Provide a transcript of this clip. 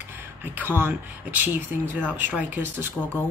I can't achieve things without strikers to score goals.